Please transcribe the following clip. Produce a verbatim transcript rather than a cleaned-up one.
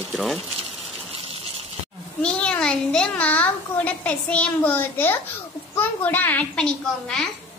நீங்கள் வந்து மாவு கூட பிசையும் போது உப்பும் கூட ஆட் பண்ணிக்கோங்க.